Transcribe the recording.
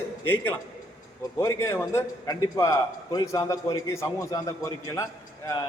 ஜெயிக்கலாம். ஒரு கோரிக்கையை வந்து கண்டிப்பாக தொழில் சார்ந்த கோரிக்கை, சமூகம் சார்ந்த கோரிக்கையெல்லாம்.